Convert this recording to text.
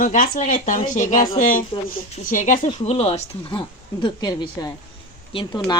গাছ লাগাইতাম সে গাছে ফুলও আসতো না, দুঃখের বিষয়। কিন্তু না।